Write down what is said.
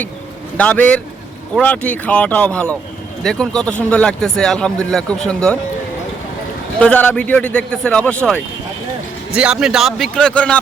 ডাবের কোড়াটি খাওয়াটাও ভালো। দেখুন কত সুন্দর লাগতেছে, আলহামদুলিল্লাহ খুব সুন্দর। তো যারা ভিডিওটি দেখতেছেন অবশ্যই জি আপনি ডাব বিক্রয় করেন।